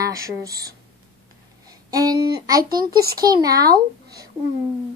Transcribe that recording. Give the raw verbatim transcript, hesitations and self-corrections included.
Smashers. And I think this came out.